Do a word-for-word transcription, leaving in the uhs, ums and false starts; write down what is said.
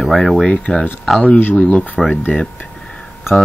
Right away, because I'll usually look for a dip.